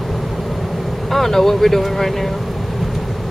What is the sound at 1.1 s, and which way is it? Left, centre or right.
Speech, centre.